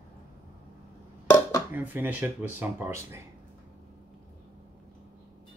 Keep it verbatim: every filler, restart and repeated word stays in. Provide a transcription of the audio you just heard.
And finish it with some parsley.